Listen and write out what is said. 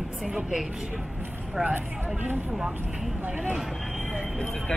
Single page for us. Like even for walking, like.